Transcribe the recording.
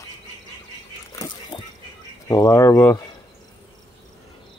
The larva.